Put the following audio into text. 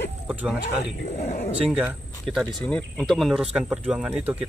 Perjuangan sekali. Sehingga kita di sini untuk meneruskan perjuangan itu.